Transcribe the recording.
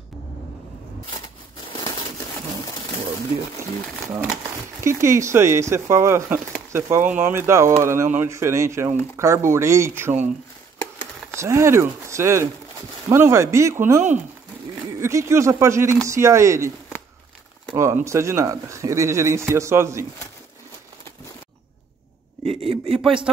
Vou abrir aqui, tá? O que que é isso aí? Aí você fala um nome da hora, né? Um nome diferente, é um carburation. Sério? Sério? Mas não vai bico, não? E o que que usa pra gerenciar ele? Ó, não precisa de nada. Ele gerencia sozinho. E pra